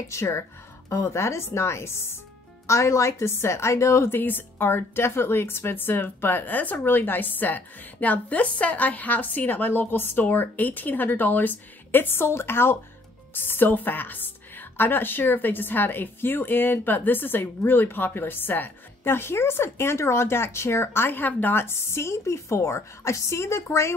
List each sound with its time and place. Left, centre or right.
0.1 s a woman's voice: left
2.6 s a woman's voice: left
4.2 s a woman's voice: left